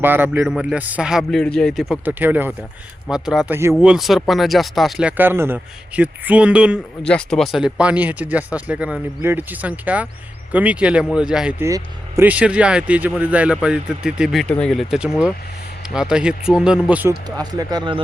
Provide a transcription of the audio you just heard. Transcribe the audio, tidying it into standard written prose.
12 ब्लेडमधल्या 6 blade जे आहे ते फक्त ठेवल्या होत्या. मात्र आता हे ओलसरपणा जास्त असल्या कारणानं हे चोंदून जास्त बसायले, पाणी ह्याच्यात जास्त असल्या कारणाने ब्लेडची संख्या कमी केल्यामुळं जे आहे ते प्रेशर जे आहे ते याच्यामध्ये जायला पाहिजे तर ते ते भेटणं गेले. त्याच्यामुळं आता हे चोंदण बसत असल्या कारणानं.